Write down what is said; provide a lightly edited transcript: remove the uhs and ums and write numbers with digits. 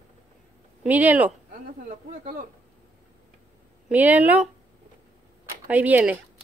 Mírenlo. Andas en la pura calor. Mírenlo. Ahí viene.